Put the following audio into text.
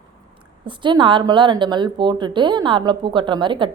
First நார்மலாக 2 மல் போட்டுட்டு நார்மலாக பூ கட்டுற மாதிரி கட்.